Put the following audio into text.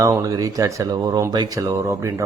உங்களுக்கு ரீசார்ஜ் செலவு வரும், பைக் செலவு வரும் அப்படின்ற.